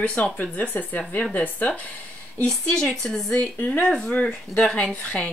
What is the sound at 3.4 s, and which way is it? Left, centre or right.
Speech, left.